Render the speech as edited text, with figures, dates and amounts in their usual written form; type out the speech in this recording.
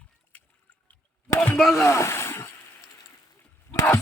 Bala.